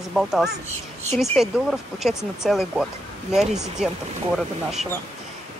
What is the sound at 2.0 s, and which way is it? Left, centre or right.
Speech, centre.